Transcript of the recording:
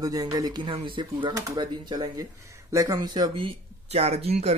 हो जाएंगे, लेकिन हम इसे पूरा का पूरा दिन चलाएंगे। लाइक हम इसे अभी चार्जिंग कर।